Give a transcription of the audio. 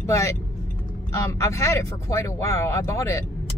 But I've had it for quite a while. I bought it.